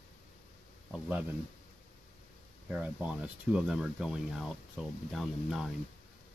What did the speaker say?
11 Paraibanas. 2 of them are going out, so we'll be down to 9.